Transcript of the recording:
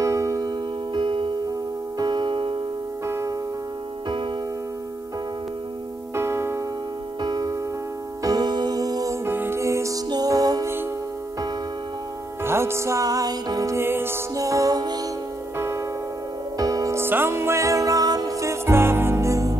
Oh, it is snowing. Outside it is snowing. But somewhere on Fifth Avenue.